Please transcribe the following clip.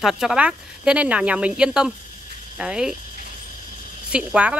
Thật cho các bác. Thế nên là nhà mình yên tâm. Đấy. Xịn quá các bác.